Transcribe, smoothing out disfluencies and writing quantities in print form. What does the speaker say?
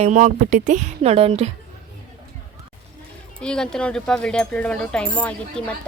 Time ಆಗಿಬಿಟ್ಟೈತಿ, ನೋಡೋಣ್ರಿ. ಈಗಂತೂ ನೋಡ್ರಿಪ್ಪ, video upload ಮಾಡೋ time ಆಗೈತಿ ಮತ್ತು.